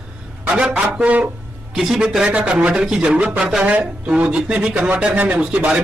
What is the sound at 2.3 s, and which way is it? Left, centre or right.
Speech, right.